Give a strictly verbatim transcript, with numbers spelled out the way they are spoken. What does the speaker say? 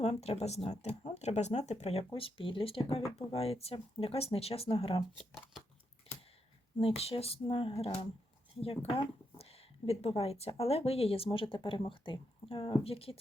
Вам треба знати? Вам треба знати про якусь підлість, яка відбувається, якась нечесна гра. Нечесна гра, яка відбувається, але ви її зможете перемогти. Е, В якій